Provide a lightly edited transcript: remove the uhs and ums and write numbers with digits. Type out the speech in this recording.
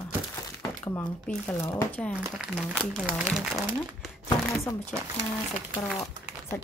គាត់កំង2គីឡូចាគាត់កំង2គីឡូបងប្អូនណាចាហើយសូមបញ្ជាក់ថាសាច់ក្រកសាច់។